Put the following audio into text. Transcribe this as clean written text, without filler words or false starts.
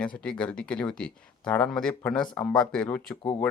घेण्यासाठी गर्दी केली होती. झाडांमध्ये फणस, आंबा, पेरू, चिकू, वड.